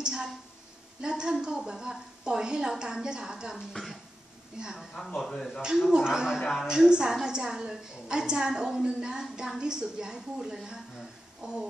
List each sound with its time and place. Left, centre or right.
0.0 s a sound: centre
1.0 s a woman's voice: centre
5.0 s speech: centre
5.6 s a woman's voice: centre